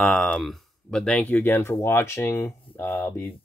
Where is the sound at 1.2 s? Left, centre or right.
Left.